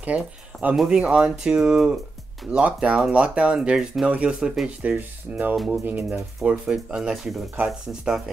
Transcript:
Okay, moving on to lockdown. Lockdown, there's no heel slippage, there's no moving in the forefoot unless you're doing cuts and stuff.